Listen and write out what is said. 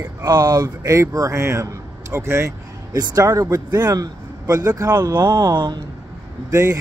Of Abraham, okay? It started with them, but look how long they